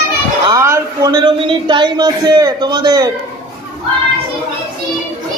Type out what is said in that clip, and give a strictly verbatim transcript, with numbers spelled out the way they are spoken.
আর পনেরো minute time আছে তোমাদের।